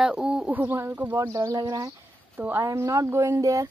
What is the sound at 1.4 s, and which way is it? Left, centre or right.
Speech, right.